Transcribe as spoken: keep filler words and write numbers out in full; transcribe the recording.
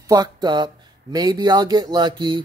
Fucked up. Maybe I'll get lucky.